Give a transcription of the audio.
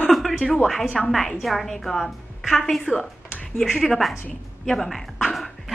其实我还想买一件那个咖啡色，也是这个版型，要不要买？